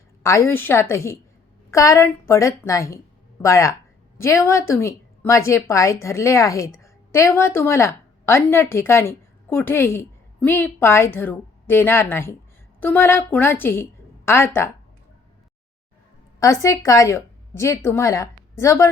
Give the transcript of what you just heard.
आयुष्यातही कारण पडत नाही. बाळा, जेव्हा तुम्ही माझे पाय धरले आहेत तेव्हा तुम्हाला अन्य ठिकाणी कुठेही मी पाय धरू देणार नाही. तुम्हाला कुणाचेही आता असे कार्य जे तुम्हाला जबर.